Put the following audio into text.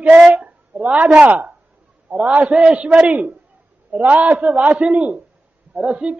के राधा, रासेश्वरी, रासवासिनी, रसिक।